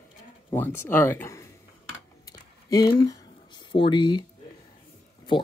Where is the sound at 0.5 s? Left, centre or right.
Centre.